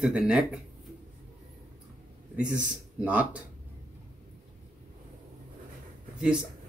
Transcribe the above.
To the neck. This is knot. This